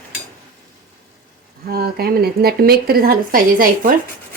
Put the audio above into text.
हा काय म्हणायचं, नटमेग तरी झालंच पाहिजे जायफळ.